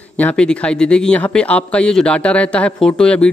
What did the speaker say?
यहाँ पे दिखाई दे देगी। यहाँ पे आपका ये जो डाटा रहता है, फोटो या वीडियो।